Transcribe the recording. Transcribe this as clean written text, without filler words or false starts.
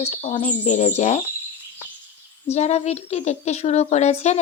অনেক বেড়ে যায়। যারা ভিডিওটি দেখতে শুরু করেছেন।